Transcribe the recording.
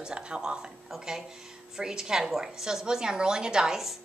Up, how often, okay, for each category. So supposing I'm rolling a dice.